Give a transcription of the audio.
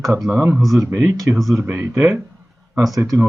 Adlanan Hızır Bey ki Hızır Bey de Nasreddin.